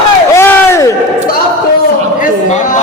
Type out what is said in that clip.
เฮ้ย ซับโก